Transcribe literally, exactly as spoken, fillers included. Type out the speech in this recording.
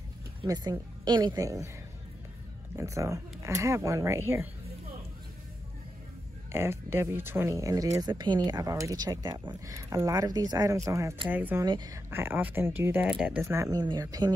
Missing anything. And so I have one right here. F W twenty, and it is a penny. I've already checked that one. A lot of these items don't have tags on it. I often do that. That does not mean they're penny.